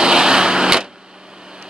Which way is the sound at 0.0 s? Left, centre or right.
Right.